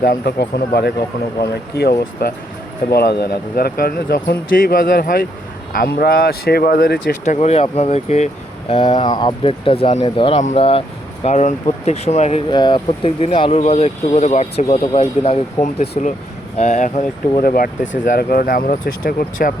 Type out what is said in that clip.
দামটা কখনো বাড়ে কখনো কমে, কী অবস্থা তা বলা যায় না। তো যার কারণে যখন যেই বাজার হয় আমরা সেই বাজারে চেষ্টা করি আপনাদেরকে আপডেটটা জানিয়ে দেওয়ার। আমরা কারণ প্রত্যেক সময় প্রত্যেক দিনই আলুর বাজার একটু করে বাড়ছে, গত কয়েকদিন আগে কমতেছিল, এখন একটু করে বাড়তেছে, যার কারণে আমরা চেষ্টা করছি।